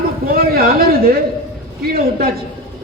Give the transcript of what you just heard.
கோவை அலறுது, கீழே விட்டாச்சு.